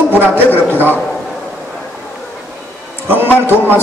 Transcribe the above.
분한테 그럽니다. 정말 돈만.